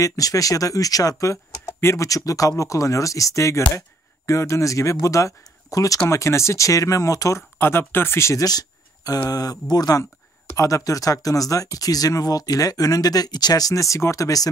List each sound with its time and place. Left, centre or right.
0.0 s speech: left
1.8 s speech: left
2.0 s speech: left
7.5 s speech: left
8.5 s a sound: left
9.3 s speech: left
10.4 s speech: left